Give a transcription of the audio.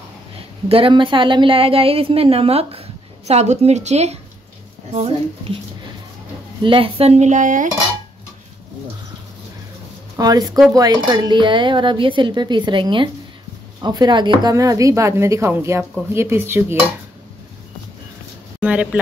गरम मसाला मिलाया गाइस इसमें, नमक, साबुत मिर्ची और लहसुन मिलाया है और इसको बॉईल कर लिया है। और अब ये सिल पे पीस रही हैं और फिर आगे का मैं अभी बाद में दिखाऊंगी आपको। ये पीस चुकी है। हमारे।